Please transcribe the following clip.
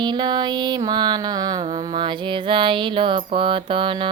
इमान माझे जाईल पतन.